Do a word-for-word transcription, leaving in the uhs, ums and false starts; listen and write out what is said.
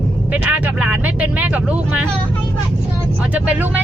เป็นอากับหลานไม่เป็นแม่กับลูกมา เธอให้บัตรเชิญ อ๋อจะเป็นลูกแม่